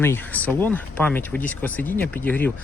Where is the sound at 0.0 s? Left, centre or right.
Centre.